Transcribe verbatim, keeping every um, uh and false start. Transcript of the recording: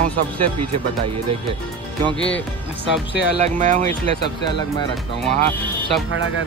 हूँ सबसे पीछे, बताइए देखिए, क्योंकि सबसे अलग मैं हूँ इसलिए सबसे अलग मैं रखता हूँ। वहाँ सब खड़ा कर।